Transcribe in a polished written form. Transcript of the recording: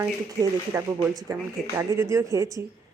একটু খেয়ে দেখি, তারপর বলছি কেমন খেতে। আগে যদিও খেয়েছি।